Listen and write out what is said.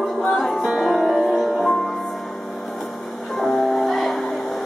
My.